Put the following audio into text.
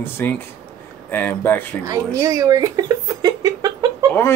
NSYNC and Backstreet Boys. I knew you were gonna say. I